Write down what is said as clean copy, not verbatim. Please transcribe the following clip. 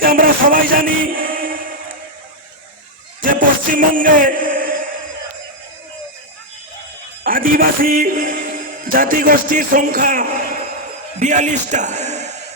আমরা সবাই জানি যে পশ্চিমবঙ্গে আদিবাসী জাতিগোষ্ঠীর সংখ্যা 42টা।